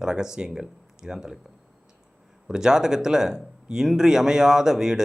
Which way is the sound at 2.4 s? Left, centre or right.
Centre.